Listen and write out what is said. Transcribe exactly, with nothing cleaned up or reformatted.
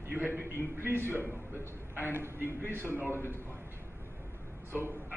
You have to increase your knowledge and increase your knowledge with quality. So.